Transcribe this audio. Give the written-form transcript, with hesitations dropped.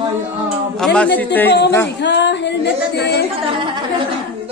Ama si te kha. Helmet te.